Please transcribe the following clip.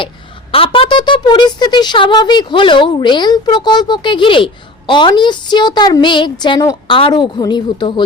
আপাতত পরিস্থিতি স্বাভাবিক হলেও রেল প্রকল্পকে ঘিরে অনিশ্চয়তার মেঘ যেন আরও ঘনীভূত হল।